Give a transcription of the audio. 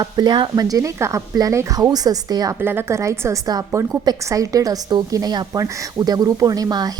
आपल्या म्हणजे नाही का, आपल्याला एक हौस असते, आपल्याला करायचं असतं, आपण खूप एक्सायटेड असतो की नाही, आपण उद्या गुरुपौर्णिमा आहे.